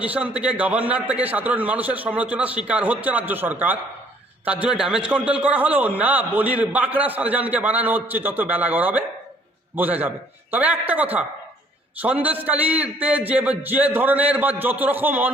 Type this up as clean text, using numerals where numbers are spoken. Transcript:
Position থেকে, governor থেকে সাধারণ মানুষের সমালোচনার শিকার হচ্ছে রাজ্য সরকার, তার জন্য ড্যামেজ কন্ট্রোল করা হলো না, বলির বাঁকড়া শাহজাহানকে বানানো হচ্ছে, যত বেলা গড়াবে বোঝা যাবে। তবে একটা কথা, সন্দেশখালীতে যে যে ধরনের বা যত রকম।